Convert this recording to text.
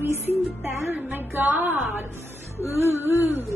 Greasing the pan, my god. Ooh.